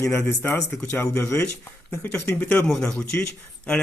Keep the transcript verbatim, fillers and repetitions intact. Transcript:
Nie na dystans, tylko trzeba uderzyć. No chociaż tym by też można rzucić, ale.